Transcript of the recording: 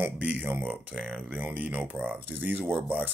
Don't beat him up, Terrence. They don't need no problems. Just easy work boxing.